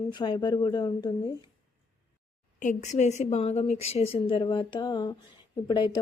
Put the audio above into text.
Fibre కూడా ఉంటుంది. Eggs వేసి బాగా మిక్స్ చేసిన తర్వాత ఇప్పుడైతే.